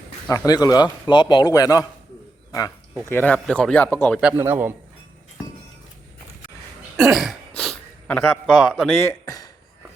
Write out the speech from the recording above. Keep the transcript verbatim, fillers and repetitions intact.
อ่ะตอนนี้ก็เหลือรอปอกลูกแหวนเนาะ อ่ะโอเคนะครับ เดี๋ยวขออนุญาตประกอบอีกแป๊บนึงนะครับผม อ่ะนะครับ ก็ตอนนี้